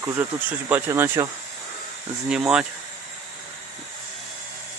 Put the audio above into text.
Уже тут щось батя почав знімати.